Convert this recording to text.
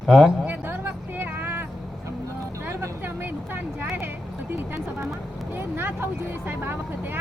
હા. કે દર વખતે અમે નુકસાન જાય છે બધી વિધાનસભામાં, એ ના થવું જોઈએ સાહેબ આ વખતે.